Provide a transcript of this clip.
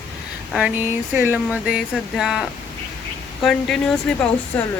आणि सेलममध्ये सध्या कंटिन्युअसली पाऊस चालू आहे.